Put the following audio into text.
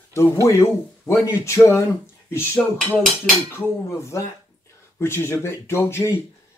The wheel, when you turn, is so close to the corner of that, which is a bit dodgy.